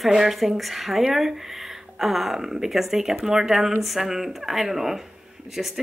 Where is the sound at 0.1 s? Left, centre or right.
Centre.